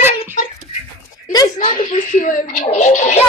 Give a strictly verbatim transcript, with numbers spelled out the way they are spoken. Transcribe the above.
This is not the first two I ever do. Yeah.